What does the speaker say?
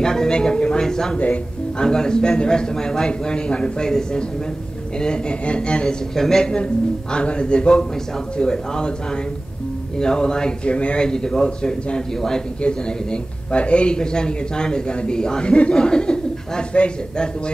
You have to make up your mind someday, I'm going to spend the rest of my life learning how to play this instrument, and it's a commitment. I'm going to devote myself to it all the time. You know, like if you're married, you devote certain time to your wife and kids and everything, but 80% of your time is going to be on the guitar. Let's face it, that's the way.